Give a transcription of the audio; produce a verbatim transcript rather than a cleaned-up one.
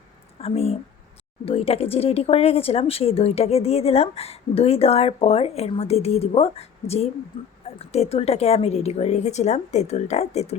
আমি দইটাকে যে রেডি করে রেখেছিলাম সেই দইটাকে দিয়ে দিলাম। দই দেওয়ার পর এর মধ্যে দিয়ে দিব যে তেঁতুলটাকে আমি রেডি করে রেখেছিলাম, তেঁতুলটা তেঁতুল।